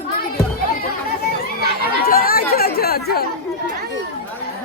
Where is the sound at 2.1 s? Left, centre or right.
Left.